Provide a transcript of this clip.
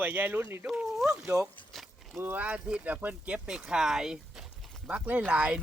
วยยายรุ่นนี่ดกดก มื้ออาทิตย์อะเพิ่นเก็บไปขาย บักหลายๆ